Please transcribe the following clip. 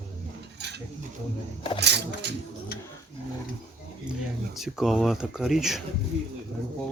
Цікава така річ.